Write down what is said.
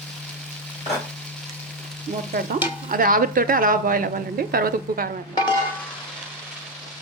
మూత పెడదాం. అది ఆవిరితోటి అలా బాయిల్ అవ్వాలండి. తర్వాత ఉప్పు కారం వేద్దాం.